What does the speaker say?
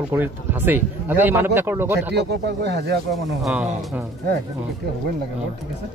কৰি আছেই। আৰু এই মানুহবিলাকৰ লগত খেতিয়কৰ পৰা গৈ হাজিৰা কৰা মানুহ, সেইটো কেতিয়াও হ'বই নালাগে বাৰু, ঠিক আছে।